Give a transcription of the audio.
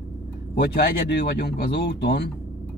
Hogyha egyedül vagyunk az úton,